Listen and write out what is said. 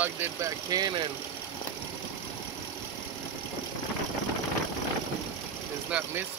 Plugged it back in and it's not missing.